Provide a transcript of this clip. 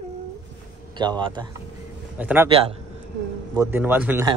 क्या बात है, इतना प्यार, बहुत दिन बाद मिलना है।